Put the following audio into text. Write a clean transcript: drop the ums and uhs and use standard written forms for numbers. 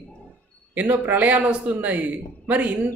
ఎన్నో ప్రళయాలు వస్తున్నాయి. మరి.